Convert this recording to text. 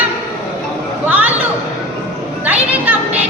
వాళ్ళు ధైర్యంగా ఉండే.